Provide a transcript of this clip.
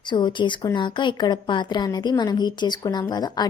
So చేసుకున్నాక ఇక్కడ పాత్ర అనేది మనం హీట్ చేసుకున్నాం కదా, ఆ.